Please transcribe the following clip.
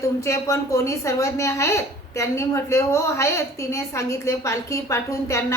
तुमचे पण कोणी सर्वज्ञ आहेत? त्यांनी म्हटले, हो आहेत. तिने सांगितले, पालखी पाठवून त्यांना.